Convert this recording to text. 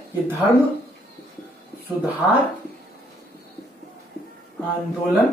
ये धर्म सुधार आंदोलन।